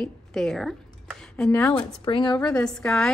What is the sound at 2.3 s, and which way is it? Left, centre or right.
Speech, centre.